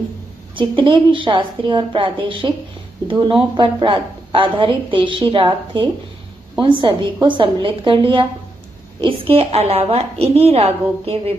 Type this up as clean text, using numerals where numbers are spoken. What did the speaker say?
जितने भी शास्त्रीय और प्रादेशिक धुनों पर आधारित देशी राग थे उन सभी को सम्मिलित कर लिया। इसके अलावा इन्हीं रागों के।